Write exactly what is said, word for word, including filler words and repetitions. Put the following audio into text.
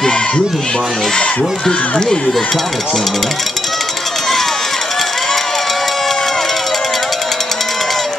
Driven by a great big myriad of Comets down there.